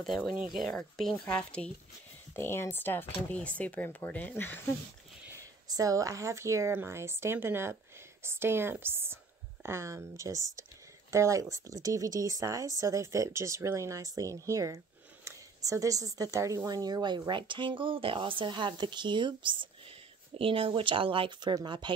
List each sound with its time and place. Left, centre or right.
0.2 s speech: centre
2.3 s speech: left
5.7 s speech: right
20.7 s speech: right